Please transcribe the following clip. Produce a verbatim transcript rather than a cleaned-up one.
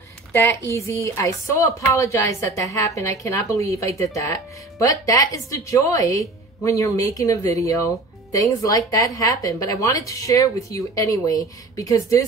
That easy. I so apologize that that happened. I cannot believe I did that. But that is the joy when you're making a video. Things like that happen. But I wanted to share with you anyway, because this